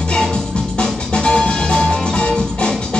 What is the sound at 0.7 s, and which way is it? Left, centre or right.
Music, left.